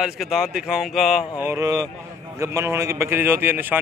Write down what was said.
इसके दांत दिखाऊंगा और गब्बन होने की बकरी जो होती है निशानी।